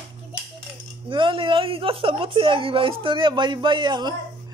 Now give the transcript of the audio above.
Di ba, lagi ko sabot siya, giba istorya, bye-bye ako.